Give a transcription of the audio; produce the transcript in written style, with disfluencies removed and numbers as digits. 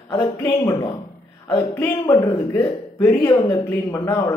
அதை க்ளீன் பண்ணுவாங்க. அதை க்ளீன் பண்ணுறதுக்கு பெரியவங்க க்ளீன் பண்ணால் அவ்வளோ.